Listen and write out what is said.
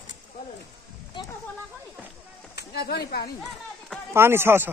पानी छ।